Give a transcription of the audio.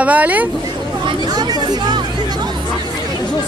Ça va aller?